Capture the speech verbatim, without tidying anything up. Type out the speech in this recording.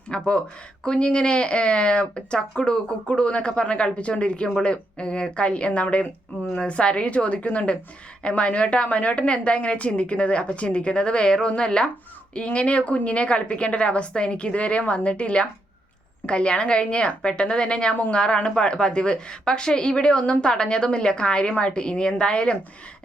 അപ്പോൾ കുഞ്ഞിങ്ങനെ ചക്കുടു കുക്കുടു എന്നൊക്കെ പറഞ്ഞ് കളിപ്പിച്ചുകൊണ്ടിരിക്കുമ്പോൾ കൽ നമ്മുടെ സരയു ചോദിക്കുന്നുണ്ട്, മനുവേട്ട മനുവേട്ടൻ എന്താ ഇങ്ങനെ ചിന്തിക്കുന്നത്? അപ്പം ചിന്തിക്കുന്നത് വേറെ ഒന്നുമല്ല, ഇങ്ങനെ കുഞ്ഞിനെ കളിപ്പിക്കേണ്ട ഒരു അവസ്ഥ എനിക്കിതുവരെയും വന്നിട്ടില്ല. കല്യാണം കഴിഞ്ഞ് പെട്ടെന്ന് തന്നെ ഞാൻ മുങ്ങാറാണ് പതിവ്. പക്ഷേ ഇവിടെ ഒന്നും തടഞ്ഞതുമില്ല കാര്യമായിട്ട്. ഇനി എന്തായാലും.